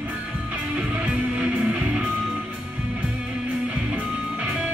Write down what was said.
(no speech)